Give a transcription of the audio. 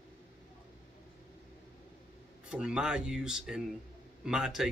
For my use and my take.